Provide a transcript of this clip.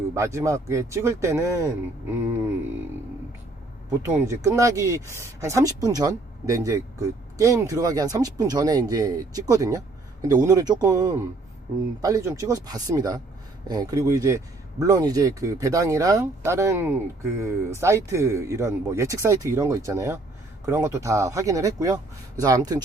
마지막에 찍을 때는 보통 이제 끝나기 한 30분 전, 네, 이제 그 게임 들어가기 한 30분 전에 이제 찍거든요. 근데 오늘은 조금 빨리 좀 찍어서 봤습니다. 예, 그리고 이제 물론 이제 그 배당이랑 다른 그 사이트 이런 뭐 예측 사이트 이런 거 있잖아요. 그런 것도 다 확인을 했고요. 그래서 아무튼.